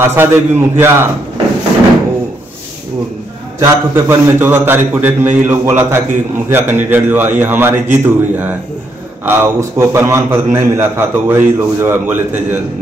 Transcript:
आशा देवी मुखिया 4 ठो पेपर में 14 तारीख को डेट में ये लोग बोला था कि मुखिया कैंडिडेट जो है ये हमारी जीत हुई है, उसको प्रमाण पत्र नहीं मिला था, तो वही लोग जो है बोले थे।